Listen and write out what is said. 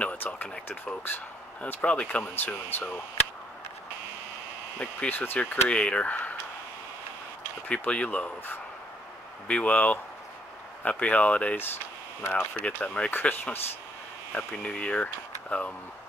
Know it's all connected, folks. And it's probably coming soon, so make peace with your creator, the people you love. Be well. Happy holidays. Now, forget that. Merry Christmas. Happy New Year.